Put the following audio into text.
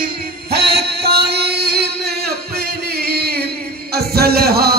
है कायम अपनी असल।